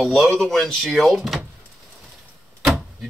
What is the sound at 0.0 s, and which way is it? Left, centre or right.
Speech, centre.